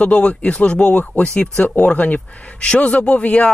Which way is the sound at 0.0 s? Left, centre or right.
Left.